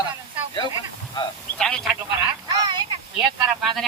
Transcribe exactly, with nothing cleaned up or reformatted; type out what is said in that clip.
येऊ का? हा. चांगली छाटू करा. हा, हे का? एक करा कांदा.